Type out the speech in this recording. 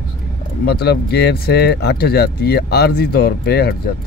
मतलब गेयर से हट जाती है, आर्जी तौर पे हट जाती।